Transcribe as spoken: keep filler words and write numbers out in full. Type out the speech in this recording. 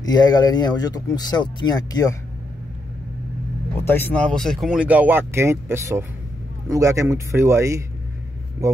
E aí, galerinha, hoje eu tô com um Celtinha aqui, ó. Vou estar ensinando a vocês como ligar o ar quente, pessoal. Um lugar que é muito frio aí, igual.